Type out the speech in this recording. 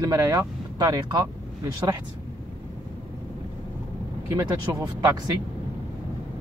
المراية بالطريقة اللي شرحت كما تتشوفوا في الطاكسي.